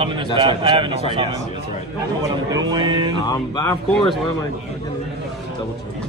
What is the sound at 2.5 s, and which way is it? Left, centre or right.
Speech, centre.